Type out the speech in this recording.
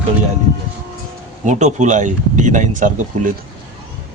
कळी आलेली आहे. मोठं फुल आहे, D9 सारखं फुल येतं.